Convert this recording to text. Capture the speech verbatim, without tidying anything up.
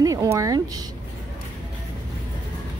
The orange.